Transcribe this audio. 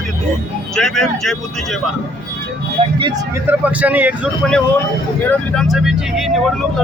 देतो. जय भीम, जय बुद्ध, जय भारत. नक्कीच मित्रपक्षांनी एकजूटपणे होऊन मिरज विधानसभेची ही निवडणूक.